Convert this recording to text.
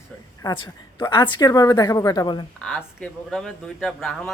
আচ্ছা, তো আজকের পর্বে দেখাবো কয়টা বলেন? আজকে প্রোগ্রামে দুইটা ব্রাহ্মা।